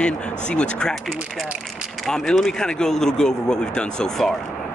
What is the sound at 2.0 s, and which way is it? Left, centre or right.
Speech, centre.